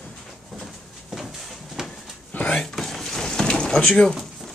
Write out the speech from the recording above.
All right, out you go.